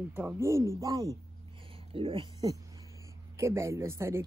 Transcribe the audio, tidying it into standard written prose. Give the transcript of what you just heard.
Vieni, dai. Allora, che bello stare.